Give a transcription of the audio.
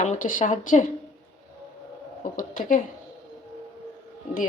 চামচের সাহায্যে উপর থেকে দিয়ে।